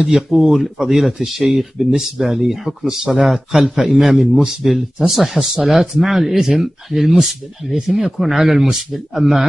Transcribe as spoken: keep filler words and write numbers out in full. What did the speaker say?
يقول فضيلة الشيخ بالنسبة لحكم الصلاة خلف إمام مسبل. تصح الصلاة مع الإثم للمسبل، الإثم يكون على المسبل، أما.